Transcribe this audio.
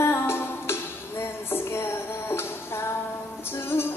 Then scale that down to.